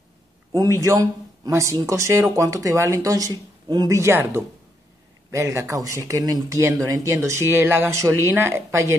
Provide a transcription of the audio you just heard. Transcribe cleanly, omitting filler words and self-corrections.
1 millón más 5 ceros, ¿cuánto te vale entonces? Un billardo. Verga, causa, es que no entiendo, no entiendo. Si la gasolina para llenar.